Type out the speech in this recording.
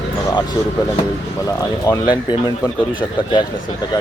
बघा, 800 रुपयाला मिळेल तुम्हाला आणि ऑनलाईन पेमेंट पण करू शकता, कॅश नसेल तर. काय.